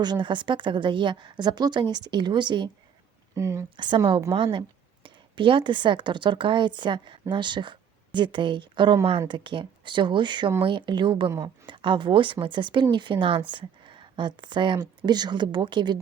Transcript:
Аспектах дає заплутаність, ілюзії, самообмани. П'ятий сектор торкається наших дітей, романтики, всього, що ми любимо. А восьмий – це спільні фінанси, це більш глибокі.